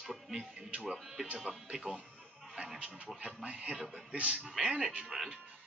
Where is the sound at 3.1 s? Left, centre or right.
Right.